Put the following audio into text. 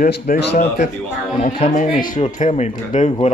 Just do something, and I come in and she'll tell me to do what.